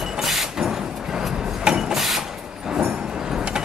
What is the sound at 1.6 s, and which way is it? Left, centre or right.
Printer, centre.